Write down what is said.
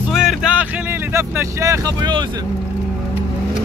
تصوير داخلي لدفن الشيخ أبو يوسف.